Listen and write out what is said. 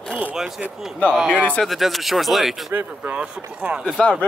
Pool. Why you say pool? No, he already said the Desert Shores Lake. The river, bro. It's not a